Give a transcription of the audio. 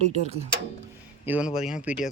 டைட்டாக இருக்குது. இது வந்து பார்த்திங்கன்னா பிடிஓ.